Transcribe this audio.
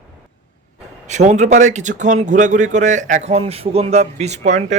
সমুদ্র পাড়ে কিছুক্ষণ ঘোরাঘুরি করে এখন সুগন্ধা বিচ পয়েন্টে।